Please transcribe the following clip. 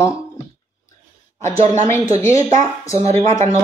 Aggiornamento dieta, sono arrivata a